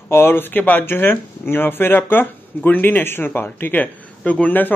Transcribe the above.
और उसके बाद जो है फिर आपका गुंडी नेशनल पार्क, ठीक है। तो गुंडा।